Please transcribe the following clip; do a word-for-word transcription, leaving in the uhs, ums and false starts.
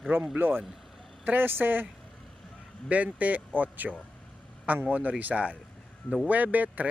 Romblon, thirteen twenty-eight. Angono Rizal, nine.